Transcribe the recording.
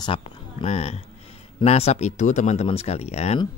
Nasab. Nah, nasab itu teman-teman sekalian.